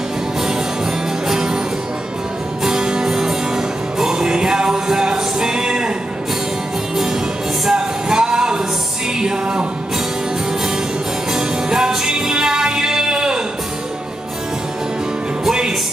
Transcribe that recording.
For the hours I've spent inside the Coliseum, dodging lions and wasting.